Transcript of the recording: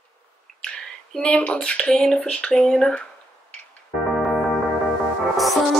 Wir nehmen uns Strähne für Strähne.